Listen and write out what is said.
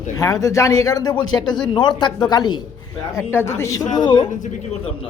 হ্যাঁ, আমি তো জানি, এই কারণে বলছি একটা যদি নর থাকতো খালি, একটা যদি শুধু নিচে বিক্রি করতাম না।